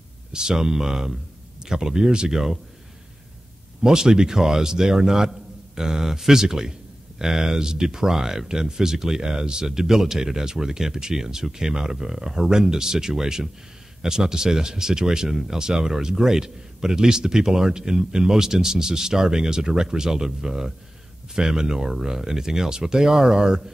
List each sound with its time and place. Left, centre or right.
0.3 s speech: centre
3.8 s speech: centre